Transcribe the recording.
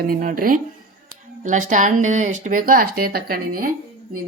ನೋಡ್ರಿ. ಎಲ್ಲ ಸ್ಟ್ಯಾಂಡ್ ಎಷ್ಟು ಬೇಕೋ ಅಷ್ಟೇ ತಕೊಂಡಿನಿ.